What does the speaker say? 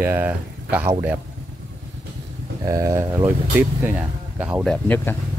Cá hậu đẹp. Lôi tít cả nhà, cá hậu đẹp nhất á.